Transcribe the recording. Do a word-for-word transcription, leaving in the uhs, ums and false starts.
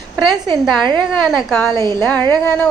Friends, இந்த அழகான காலையில் அழகான.